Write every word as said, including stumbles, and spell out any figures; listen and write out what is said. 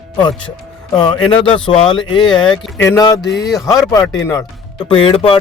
اچھا، ا، ایہناں دا سوال ایہہ ہے کہ ایہناں دی ہر پارٹی نال، پیڈ۔